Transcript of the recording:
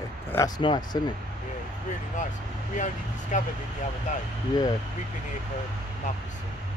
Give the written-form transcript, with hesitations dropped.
That's nice, isn't it? Yeah, it's really nice. We only discovered it the other day. Yeah. We've been here for months.